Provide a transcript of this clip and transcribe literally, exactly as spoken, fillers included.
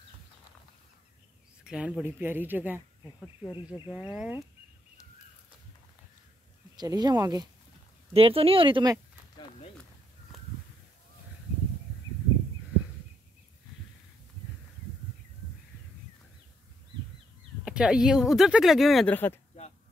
सकलैन बड़ी प्यारी जगह है, बहुत प्यारी जगह है। चली जाऊँ आगे, देर तो नहीं हो रही तुम्हें? नहीं। अच्छा ये उधर तक लगे हुए हैं दरख्त।